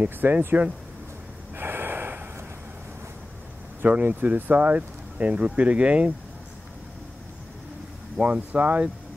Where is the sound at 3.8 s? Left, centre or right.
Right.